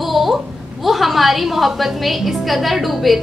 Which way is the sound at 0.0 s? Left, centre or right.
Centre.